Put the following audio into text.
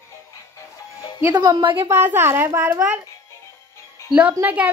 ये तो मम्मा के पास आ रहा है बार बार। लो अपना।